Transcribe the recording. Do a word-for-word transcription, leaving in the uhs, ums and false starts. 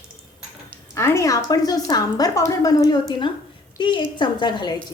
आणि आपण जो सांबार पावडर बनवली होती ना, ती एक चमचा घालायची.